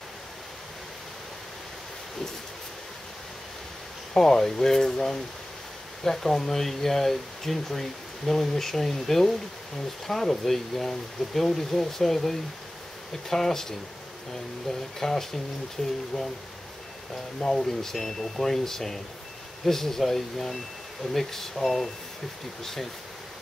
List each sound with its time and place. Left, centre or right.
4.1 s speech: centre
15.8 s speech: left
17.4 s speech: centre